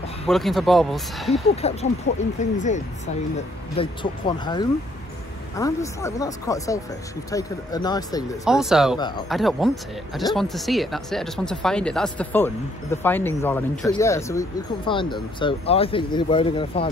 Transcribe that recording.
We're looking for baubles. People kept on putting things in, saying that they took one home. And I'm just like, well, that's quite selfish. You've taken a nice thing that's also, I don't want it. I just want to see it. That's it. I just want to find it. That's the fun. The finding's all I'm interested in. So we couldn't find them. So I think that we're only going to find